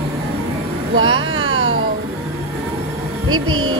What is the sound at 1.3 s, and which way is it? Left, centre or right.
Music, right.